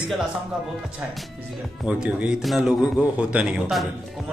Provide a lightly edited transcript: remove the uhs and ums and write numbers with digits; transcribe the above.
Physical Assam का बहुत अच्छा है physical. Okay okay, इतना लोगों को होता नहीं होता।